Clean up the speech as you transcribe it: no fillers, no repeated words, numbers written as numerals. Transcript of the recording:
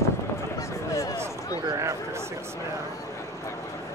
So it's 6:15 now.